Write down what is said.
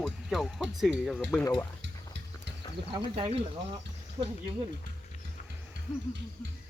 เจ้าคนซื้อเจ้าก็เบิ่งเอาว่ะ ไปถามคนจ่ายเงินเหรอเนาะ คนให้ยืมเงิน